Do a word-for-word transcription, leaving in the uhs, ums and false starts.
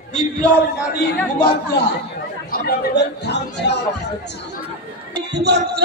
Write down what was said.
বিপ্লব মানিক বুবাগ্রা, আপনারা বলবেন থানসা থানসা। বুবাগ্রা।